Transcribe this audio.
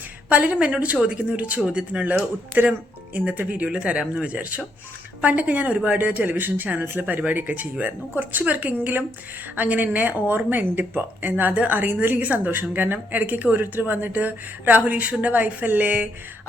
പലരും എന്നോട് ചോദിക്കുന്ന ഒരു ചോദ്യത്തിനുള്ള ഉത്തരം ഇന്നത്തെ വീഡിയോയിൽ തരാമെന്ന് വിചാരിച്ചു. പണ്ടൊക്കെ ഞാൻ ഒരുപാട് ടെലിവിഷൻ ചാനൽസിൽ പരിപാടിയൊക്കെ ചെയ്യുമായിരുന്നു. കുറച്ച് പേർക്കെങ്കിലും അങ്ങനെ എന്നെ ഓർമ്മയുണ്ട് ഇപ്പോൾ. എന്നാൽ അത് അറിയുന്നതിൽ എനിക്ക് സന്തോഷം. കാരണം ഇടയ്ക്കൊക്കെ ഓരോരുത്തർ വന്നിട്ട് രാഹുൽ ഈശ്വറിന്റെ വൈഫല്ലേ,